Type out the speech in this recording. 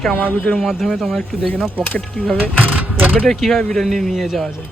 আমার ভিডিওর মাধ্যমে তোমরা একটু দেখে নাও পকেটে কীভাবে বিরিয়ানি নিয়ে যাওয়া যায়।